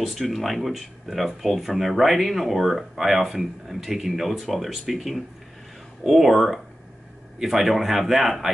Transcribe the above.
Student language that I've pulled from their writing, or I often am taking notes while they're speaking. Or if I don't have that, I